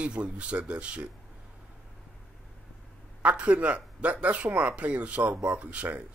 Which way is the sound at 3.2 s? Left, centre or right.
Right.